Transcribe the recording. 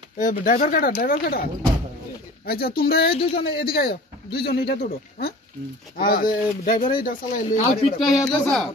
Driver কাটা, driver কাটা। আচ্ছা, তোমরা এই দুজনে এদিকে আয়ো, দুইজন এটা তোলো, হ্যাঁ? আর ড্রাইভার এটা চালাই। কালপিটটা।